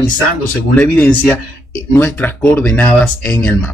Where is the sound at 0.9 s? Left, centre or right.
Left.